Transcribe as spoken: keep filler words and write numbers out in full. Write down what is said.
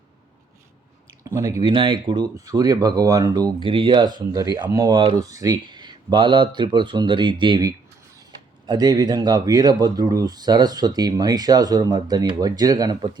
మనకి వినాయకుడు, సూర్య భగవానుడు, గిరిజా సుందరి అమ్మవారు, శ్రీ బాలా త్రిపుర సుందరి దేవి, అదేవిధంగా వీరభద్రుడు, సరస్వతి, మహిషాసురమర్దని, వజ్ర గణపతి.